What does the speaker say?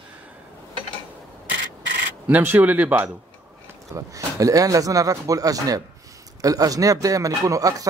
نمشيو للي بعده. الآن لازمنا نركبوا الأجناب. الأجناب دائما يكونوا أكثر.